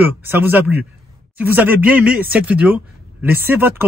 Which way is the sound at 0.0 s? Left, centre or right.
Centre.